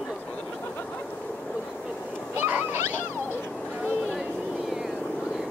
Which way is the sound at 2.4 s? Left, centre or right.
Right.